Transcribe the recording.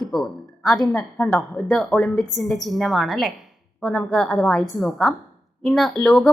പോകുന്നത്. ആദ്യം കണ്ടോ, ഇത് ഒളിമ്പിക്സിന്റെ ചിഹ്നമാണ് അല്ലേ? അപ്പോൾ നമുക്ക് അത് വായിച്ചു നോക്കാം. ഇന്ന് ലോകം.